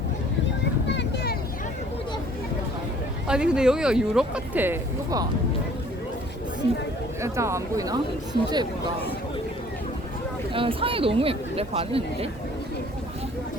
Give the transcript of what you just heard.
아니, 근데 여기가 유럽 같아. 이거 봐. 진짜 안 보이나? 진짜 예쁘다. 야, 상이 너무 예쁜데? 반했는데?